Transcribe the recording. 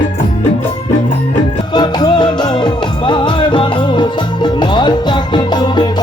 কখনো পায় মানুষ, লজ্জা কি তুমি?